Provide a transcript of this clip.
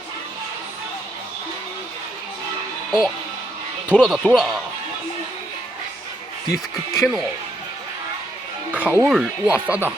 도라다, 도라. 디스크 캐논. 카울. 우와, 싸다.